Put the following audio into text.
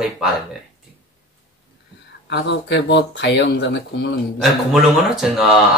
Palainai. Aro khe bo thaio wngjaknai Khumulwng ni bisingo. Khumulwngo no chwng.